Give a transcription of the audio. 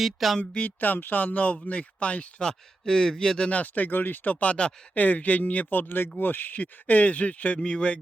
Witam, witam szanownych Państwa w 11 listopada, w Dzień Niepodległości. Życzę miłego.